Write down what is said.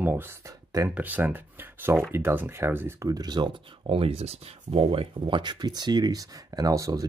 Almost 10%, so it doesn't have this good result. Only this Huawei Watch Fit series and also the